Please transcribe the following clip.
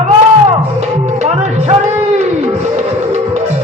Baneshwari.